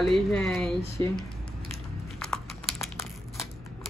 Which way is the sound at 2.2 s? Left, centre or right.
Centre.